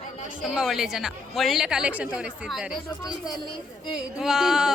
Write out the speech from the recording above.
ತುಂಬಾ ಒಳ್ಳೆ ಜನ, ಒಳ್ಳೆ ಕಲೆಕ್ಷನ್ ತೋರಿಸ್ತಿದ್ದಾರೆ.